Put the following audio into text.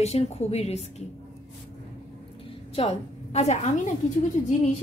খুবই রিস্কি। চল, আচ্ছা আমি না কিছু কিছু জিনিস।